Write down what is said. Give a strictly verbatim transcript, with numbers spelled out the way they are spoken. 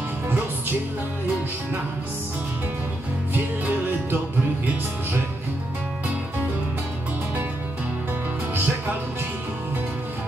Rozdziela już nas wiele dobrych jest rzek. Rzeka ludzi.